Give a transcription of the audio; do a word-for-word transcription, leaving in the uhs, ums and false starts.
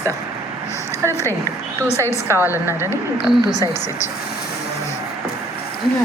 అది front two sides కావాలన్నారని ఇంకా two sides ఇచ్చాను.